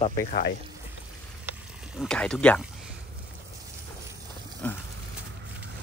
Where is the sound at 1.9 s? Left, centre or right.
Centre.